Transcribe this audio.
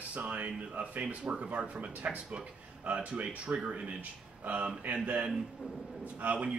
Assign a famous work of art from a textbook to a trigger image. And then when you